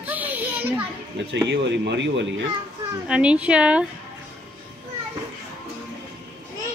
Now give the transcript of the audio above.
अच्छा, ये वाली मारियो वाली है। अनिशा।